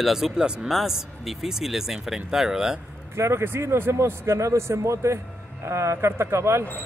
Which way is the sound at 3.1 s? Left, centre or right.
Right.